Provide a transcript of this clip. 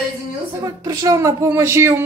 Вот пришел на помощь ее.